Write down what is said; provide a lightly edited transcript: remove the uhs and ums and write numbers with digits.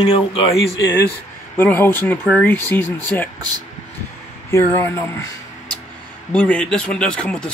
Out, guys, is Little House on the Prairie Season 6 here on Blu-ray. This one does come with a